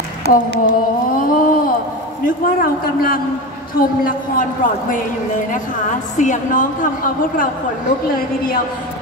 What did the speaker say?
โอ้โห นึกว่าเรากำลังชมละครบรอดเวย์อยู่เลยนะคะ เสียงน้องทำเอาพวกเราขนลุกเลยทีเดียว